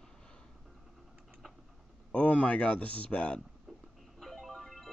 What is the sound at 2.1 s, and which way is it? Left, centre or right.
Speech, left.